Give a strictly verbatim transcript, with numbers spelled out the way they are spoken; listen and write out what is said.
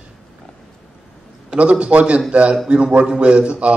Another plugin that we've been working with uh,